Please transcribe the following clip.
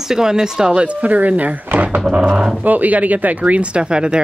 To go in this stall, let's put her in there. Well, we got to get that green stuff out of there.